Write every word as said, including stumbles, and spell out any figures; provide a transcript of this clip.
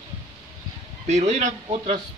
Pero eran otras.